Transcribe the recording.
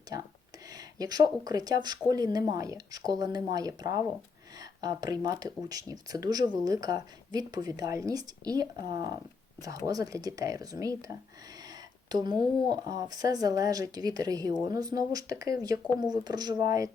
Якщо укриття в школі немає, школа не має права приймати учнів. Це дуже велика відповідальність і загроза для дітей, розумієте? Тому все залежить від регіону, знову ж таки, в якому ви проживаєте.